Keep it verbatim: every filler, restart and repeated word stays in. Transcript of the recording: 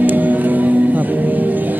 Up.